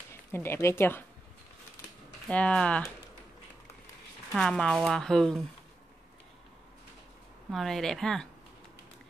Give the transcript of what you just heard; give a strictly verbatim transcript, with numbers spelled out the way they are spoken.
Nhìn đẹp ghê chưa? Đó. Hoa màu hường. Màu này đẹp ha.